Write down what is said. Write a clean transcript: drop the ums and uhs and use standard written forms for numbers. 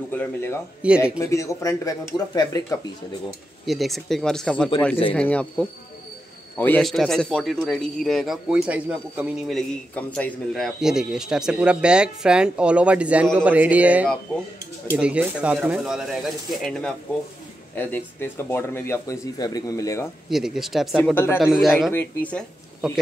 Blue colour मिलेगा। Back में भी ये देखिए, देखो, फ्रंट बैक में पूरा फैब्रिक का पीस है। देखो ये देख सकते हैं, एक बार इसका work quality super hit design है। दिखाएंगे आपको पूरा और भैया इसका भी साइज स्टेप से। 42 रेडी ही रहेगा, कोई साइज में आपको कमी नहीं मिलेगी, कम साइज मिल रहा है आपको। ये देखिए इस टाइप से पूरा ये देखते हैं back front all over design के ऊपर पूरा all over same रहेगा रेडी है। आपको। इसका ये देखिए साथ में, दुपट्टा भैया रफल वाला रहेगा, जिसके एंड में आपको देख सकते हैं इसका बॉर्डर में भी आपको इसी फैब्रिक में मिलेगा। ये देखिए इस टाइप से आपको दुपट्टा मिल सिंपल रहता है क्योंकि लाइट जाएगा। वेट पीस है, ठीक है। ओके।